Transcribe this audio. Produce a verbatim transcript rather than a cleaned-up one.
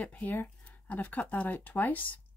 Here, and I've cut that out twice.